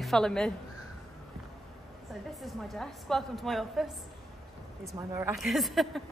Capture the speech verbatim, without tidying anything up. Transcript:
Follow me. So this is my desk. Welcome to my office. Here's my maracas.